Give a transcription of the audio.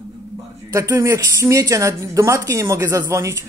Traktują mnie jak śmiecia, do matki nie mogę zadzwonić.